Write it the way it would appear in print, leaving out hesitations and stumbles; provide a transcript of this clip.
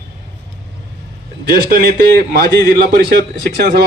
ज्येष्ठ नेते, माजी जिल्हा परिषद शिक्षण सभा.